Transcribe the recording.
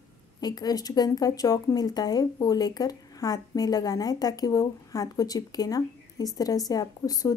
एक अष्टगंध का चौक मिलता है, वो लेकर हाथ में लगाना है ताकि वो हाथ को चिपके ना। इस तरह से आपको।